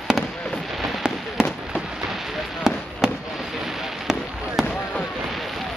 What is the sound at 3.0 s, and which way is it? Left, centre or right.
Fireworks, centre.